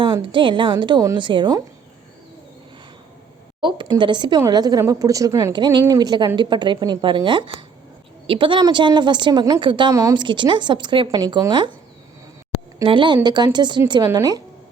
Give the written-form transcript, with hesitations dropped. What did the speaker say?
வந்துட்டு எல்லாம் வந்துட்டு ஒன்று சேரும். ஹோப் இந்த ரெசிபி உங்கள் எல்லாத்துக்கும் ரொம்ப பிடிச்சிருக்குன்னு நினைக்கிறேன். நீங்களும் வீட்டில் கண்டிப்பாக ட்ரை பண்ணி பாருங்கள். இப்போ தான் நம்ம சேனலை ஃபஸ்ட் டைம் பார்க்கணும், கிருத்தா மாம்ஸ் கிச்சனை சப்ஸ்கிரைப் பண்ணிக்கோங்க. நல்லா இந்த கன்சிஸ்டன்சி வந்தோடனே.